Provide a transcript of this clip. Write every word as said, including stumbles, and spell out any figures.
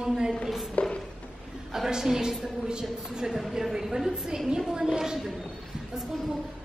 Песня. Обращение Шостаковича к сюжетам Первой революции не было неожиданным, поскольку